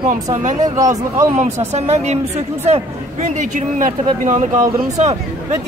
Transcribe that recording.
Məndən razılıq almamısan, sən mənim evimi sökmüsən, bu gün də 20 mərtəbə binanı qaldırmısan və.